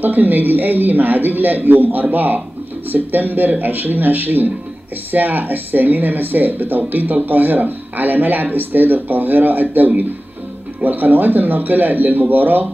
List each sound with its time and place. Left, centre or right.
0.0 s speech: right